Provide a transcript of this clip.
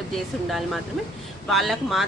చేసి ఉండాలి మాత్రమే. వాళ్ళకు.